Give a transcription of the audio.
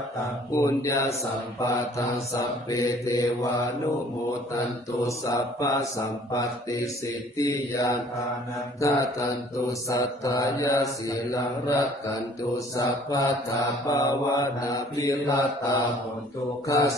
Kataṃ puññasampadaṃ sabbe devānumodantu sabbasampattisiddhiyā. Dānaṃ dadantu saddhāya sīlaṃ rakkhantu sabbadā bhāvanābhiratā hontu.